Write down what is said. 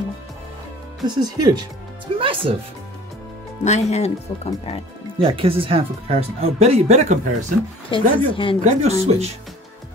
This is huge. It's massive. My hand for comparison. Yeah, Kez's hand for comparison. Oh, better comparison. Grab your Switch.